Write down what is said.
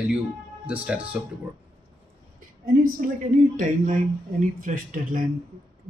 You the status of the work. And it's like any timeline, any fresh deadline?